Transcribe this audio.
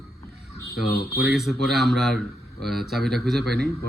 তো পড়ে গেছে, পরে আমরা আর চাবিটা খুঁজে পাইনি।